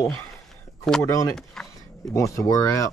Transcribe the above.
Cord on it. It wants to wear out.